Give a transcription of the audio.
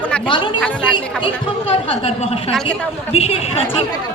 মাননীয় শ্রী তীর্থঙ্কর হালদার মহাশয়কে বিশেষ সচিব।